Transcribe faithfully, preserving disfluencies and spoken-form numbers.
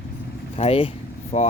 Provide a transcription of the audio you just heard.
ไถฟอร์ด